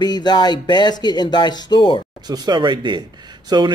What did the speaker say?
Be thy basket and thy store. So start right there. So in